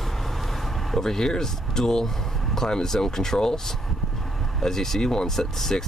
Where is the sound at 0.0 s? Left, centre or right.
Centre.